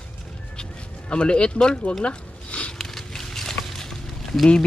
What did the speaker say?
Ah, maliit bol, wag na. Baby.